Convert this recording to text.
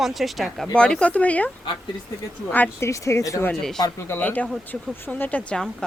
50 টাকা। বডি কত ভাইয়া? 38 থেকে 44। 38 থেকে 44। Purple colour. এটা হচ্ছে খুব সুন্দর একটা জাম।